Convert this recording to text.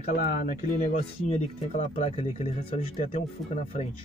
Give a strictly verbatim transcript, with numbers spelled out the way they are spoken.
Aquela, naquele negocinho ali que tem aquela placa ali, aquele restaurante que tem até um Fuca na frente.